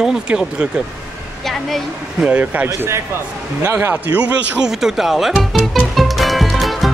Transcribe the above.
100 keer opdrukken. Ja, nee. Nee, een geitje. Nou gaat hij. Hoeveel schroeven totaal, hè?